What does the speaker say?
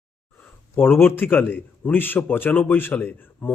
পরবর্তীকালে 1995 সালে।